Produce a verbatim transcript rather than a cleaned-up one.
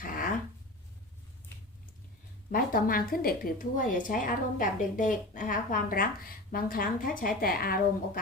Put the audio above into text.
คะ ใบต่อมาขึ้นเด็กถือถ้วยอย่าใช้อารมณ์แบบเด็กๆนะคะ ความรักบางครั้งถ้าใช้แต่อารมณ์โอกาส